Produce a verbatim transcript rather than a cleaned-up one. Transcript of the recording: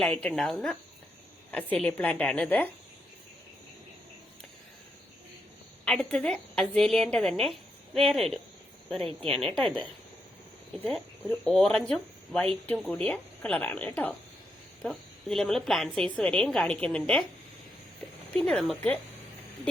ആയിട്ടുണ്ടാവുന്ന azalea plant ആണിത്. അടുത്തത് അസേലിയന്റെ തന്നെ വേറെ ഒരു വെറൈറ്റിയാണ് കേട്ടോ ഇത്. ഇത് ഒരു ഓറഞ്ചും വൈറ്റും കൂടിയ കളറാണ് കേട്ടോ. അപ്പോൾ ഇതിൽ നമ്മൾ പ്ലാന്റ് സൈസ് വരെയും കാണിക്കുന്നുണ്ട്. പിന്നെ നമുക്ക്.